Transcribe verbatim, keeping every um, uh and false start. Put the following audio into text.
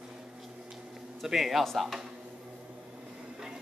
这边也要扫。